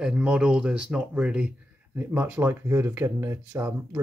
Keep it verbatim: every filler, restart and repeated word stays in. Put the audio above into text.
End model, there's not really much likelihood of getting it um,